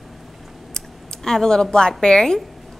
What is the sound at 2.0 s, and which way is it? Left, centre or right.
Speech, centre.